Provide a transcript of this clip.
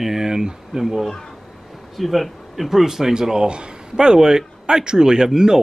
And then we'll see if that improves things at all. By the way, I truly have no